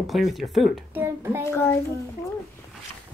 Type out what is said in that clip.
Play with your food. Don't play with food.